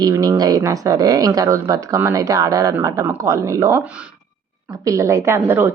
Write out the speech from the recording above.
Evening అయినా సరే. ఇంకా రోజు బతుకమ్మని అయితే ఆడారనమాట మా కాలనీలో. పిల్లలైతే అందరూ.